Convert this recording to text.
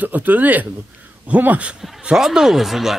Ô, Tonico, uma, só duas agora.